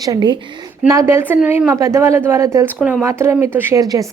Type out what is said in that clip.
అండి. నాకు తెలిసినవి మా పెద్దవాళ్ళ ద్వారా తెలుసుకున్నవి మాత్రమే మీతో షేర్ చేస్తాను.